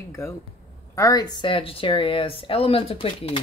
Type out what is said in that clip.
Go. All right, Sagittarius, Elemental Quickie.